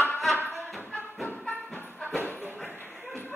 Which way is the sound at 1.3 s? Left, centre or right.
Left.